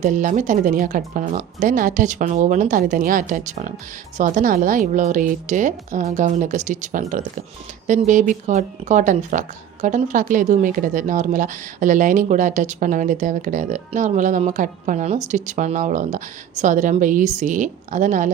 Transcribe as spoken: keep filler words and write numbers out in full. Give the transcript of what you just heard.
இது எல்லாமே தனித்தனியாக கட் பண்ணணும். தென் அட்டாச் பண்ணணும். ஒவ்வொன்றும் தனித்தனியாக அட்டாச் பண்ணணும். ஸோ அதனால தான் இவ்வளோ ரேட்டு கவுனுக்கு ஸ்டிச் பண்ணுறதுக்கு. Then baby cot cotton frock. Cotton ஃப்ராக்கில் எதுவுமே கிடையாது. நார்மலாக அதில் லைனிங் கூட அட்டாச் பண்ண வேண்டிய தேவை கிடையாது. நார்மலாக நம்ம கட் பண்ணணும், ஸ்டிச் பண்ணணும், அவ்வளோதான். ஸோ அது ரொம்ப ஈஸி. அதனால்.